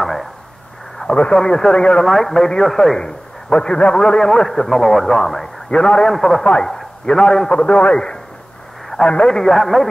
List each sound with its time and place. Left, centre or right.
0.0 s a sound: centre
1.0 s a man's voice: left
9.4 s speech: centre